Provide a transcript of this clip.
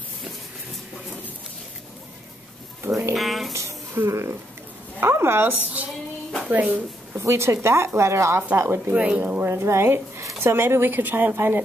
Brain. Almost. Brain. If we took that letter off, that would be a real word, right? So maybe we could try and find it.